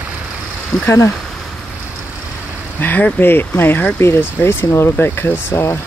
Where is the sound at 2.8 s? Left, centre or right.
Left.